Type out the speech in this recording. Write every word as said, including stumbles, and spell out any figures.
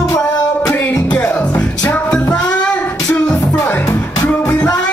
World, pretty girls. Jump the line to the front. Do what we like.